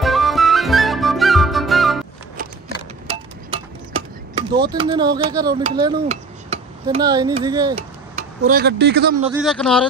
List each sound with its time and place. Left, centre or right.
0.0 s music: centre
4.4 s speech: centre
5.6 s a sound: centre
8.2 s speech: right
9.3 s speech: centre